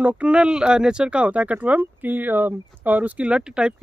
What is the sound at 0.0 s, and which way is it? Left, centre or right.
Speech, right.